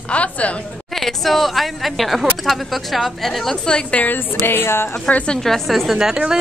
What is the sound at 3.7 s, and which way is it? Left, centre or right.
Speech, left.